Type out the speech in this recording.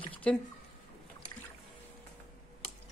Diktim.